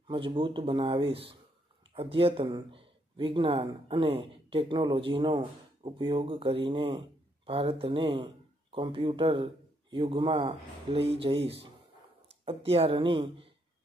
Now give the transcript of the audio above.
મજબૂત બનાવીશ. અદ્યતન વિજ્ઞાન અને ટેકનોલોજીનો ઉપયોગ કરીને ભારતને કોમ્પ્યુટર યુગમાં લઈ જઈશ. અત્યારની.